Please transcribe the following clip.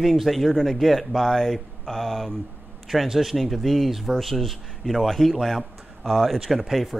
That you're going to get by transitioning to these versus, you know, a heat lamp, it's going to pay for